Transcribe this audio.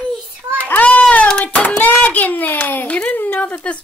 Oh, it's a magnet. You didn't know that this